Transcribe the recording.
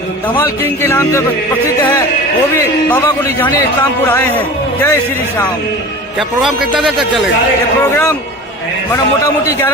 धमाल king के नाम से प्रसिद्ध है, वो भी बाबा को रिझाने इस्लामपुर आए हैं। जय श्री श्याम। क्या प्रोग्राम कितना देर तक चलेगा? ये प्रोग्राम मतलब मोटा मोटी 11।